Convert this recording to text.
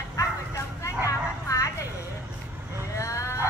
Hai vợ chồng ra nhà văn hóa để.